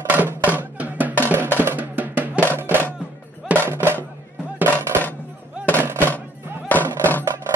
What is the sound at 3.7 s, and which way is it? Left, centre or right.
Music, right.